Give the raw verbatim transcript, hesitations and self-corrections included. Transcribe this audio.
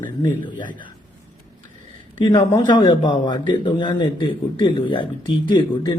နဲ့နှစ်လို့ရိုက်တာ။ဒီနောက်ပေါင်းခြောက်ရဲ့ပါဝါတစ် သုညနဲ့တစ်ကိုတစ်လို့ရိုက်ပြီးဒီတစ်ကိုတစ်